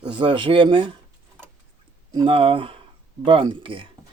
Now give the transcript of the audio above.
Зажими на банки.